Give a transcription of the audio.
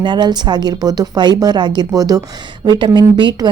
Minerals ಆಗಿರ್ಬೋದು, fibre ಆಗಿರ್ಬೋದು, vitamin B12.